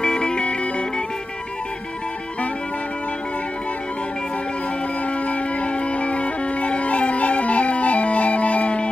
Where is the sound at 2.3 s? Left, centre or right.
Left.